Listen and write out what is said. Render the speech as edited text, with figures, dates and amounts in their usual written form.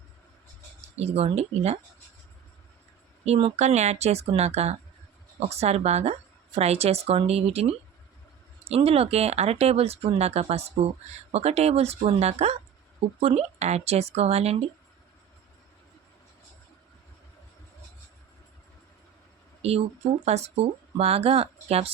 ఇదిగోండి, ఇలా ఈ ముక్కల్ని యాడ్ చేసుకున్నాక ఒకసారి బాగా ఫ్రై చేసుకోండి వీటిని. ఇందులోకే అర టేబుల్ స్పూన్ దాకా పసుపు, 1 టేబుల్ స్పూన్ దాకా ఉప్పుని యాడ్ చేసుకోవాలండి. ఈ ఉప్పు పసుపు బాగా.